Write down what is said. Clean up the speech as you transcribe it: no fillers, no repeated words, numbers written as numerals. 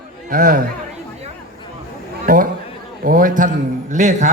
เออ โอ้ยโอ้ยท่านเลขา